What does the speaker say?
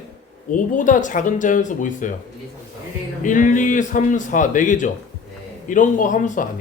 5보다 작은 자연수 뭐 있어요? 1, 2, 3, 4. 1, 2, 3, 4 4개죠? 네. 이런 거 함수 아니에요.